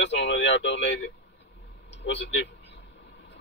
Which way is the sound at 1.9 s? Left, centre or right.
Left.